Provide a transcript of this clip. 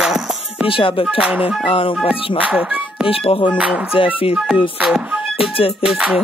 Ich habe keine Ahnung, was ich mache. Ich brauche nur sehr viel Hilfe. Bitte hilf mir.